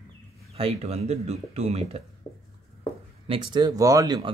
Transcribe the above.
Height வந்து 2 metre. Next volume.